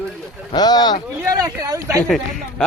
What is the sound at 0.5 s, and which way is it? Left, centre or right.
Speech, left.